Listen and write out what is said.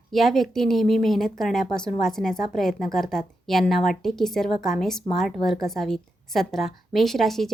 या व्यक्ती नेहमी मेहनत करण्यापासून वाचण्याचा प्रयत्न करतात. यांना वाटते की सर्व कामे स्मार्ट वर्क असावीत. 17. मेष राशीच्या.